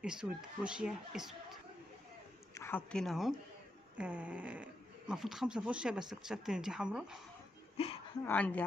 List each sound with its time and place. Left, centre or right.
0.0 s speech: centre
2.5 s speech: centre
7.7 s a sound: left
8.3 s speech: centre